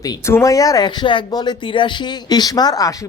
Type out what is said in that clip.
সুমাইয়ার 101 বলে 83, ইসমার 80।